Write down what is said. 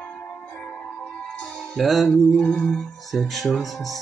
L'amour, cette chose.